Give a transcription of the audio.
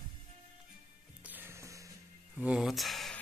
Вот.